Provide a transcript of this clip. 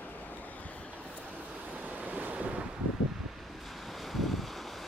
(no speech)